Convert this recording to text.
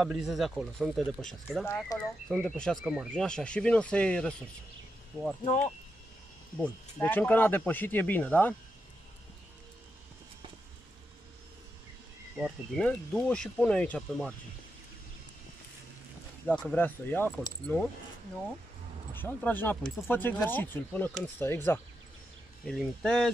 Stabilizezi acolo, să nu te depășească, da? Stai acolo. Să nu depășească marginea, așa. Și vino să iei resurse. Foarte Nu. Bun. Deci încă n-a depășit, e bine, da? Foarte bine. Du-o și pune aici pe margine. Și dacă vrea să o ia acolo, nu? Nu. Așa, îl tragi înapoi. Tu fă exercițiul până când stă, exact. Îi limitezi.